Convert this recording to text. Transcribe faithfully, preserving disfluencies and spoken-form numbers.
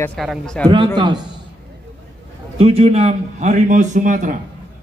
Sekarang bisa Brantas tujuh enam Harimau Sumatera.